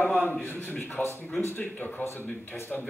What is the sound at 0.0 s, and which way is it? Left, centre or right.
A man's voice, left.